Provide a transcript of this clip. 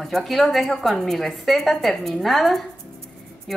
Yo aquí los dejo con mi receta terminada. Yo